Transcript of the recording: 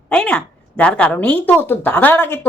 তাই না? যার কারণেই তো তোর দাদার আগে।